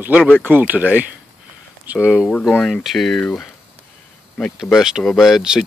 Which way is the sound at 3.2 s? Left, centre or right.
Centre.